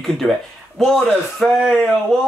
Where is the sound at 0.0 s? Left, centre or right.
Centre.